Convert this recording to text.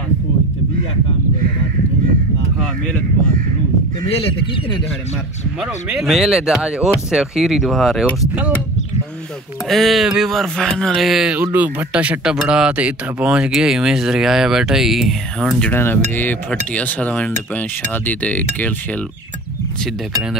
تے ٻیا کم جیڑھا وت میلے دے بعد۔ ہاں، میلے دے بعد ضرور۔ تے میلے تے کتنے ݙیہاڑے مر؟ مرو میلہ۔ میلے تے اڄ عرس ہے، اخیری ݙیہاڑ ہے عرس دی۔ اے ویور فائنل ہے، اݙو بھٹا شٹا بݨا تے اتھاں پہنچ ڳئے، ایویں دریا آیا ٻیٹھا ہی۔ ہݨ جیڑھا نا وی پھٹی اساں تاں ویندے پئے شادی تے، کل شل سدھے کریندے۔